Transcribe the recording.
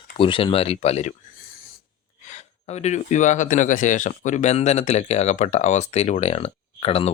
പുരുഷന്മാരിൽ പലരും. അവരൊരു വിവാഹത്തിനൊക്കെ ശേഷം ഒരു ബന്ധനത്തിലൊക്കെ അകപ്പെട്ട അവസ്ഥയിലൂടെയാണ് കടന്നു.